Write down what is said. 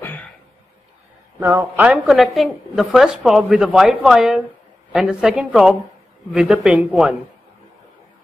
Now I am connecting the first probe with the white wire and the second probe with the pink one.